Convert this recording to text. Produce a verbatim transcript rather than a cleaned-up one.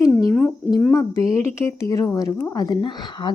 ನೀವು ನಿಮ್ಮ ಬೇಡಿಕೆ ತೀರೋವರೆಗೂ ಅದನ್ನು.